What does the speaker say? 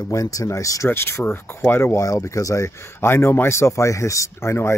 Went and I stretched for quite a while because I know myself, I know I